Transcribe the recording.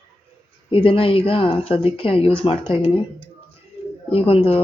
ಇದನ್ನು ಈಗ ಸದ್ಯಕ್ಕೆ ಯೂಸ್ ಮಾಡ್ತಾಯಿದ್ದೀನಿ. ಈಗೊಂದು.